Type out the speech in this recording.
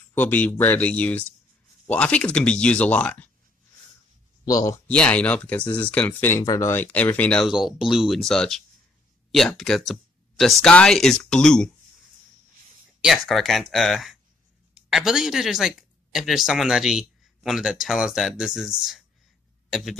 Will be rarely used. Well, I think it's gonna be used a lot. Well, yeah, you know, because this is kind of fitting for like everything that was all blue and such. Yeah, because the sky is blue. Yes, Clark Kent. I believe that there's like, if there's someone that actually wanted to tell us that this is, if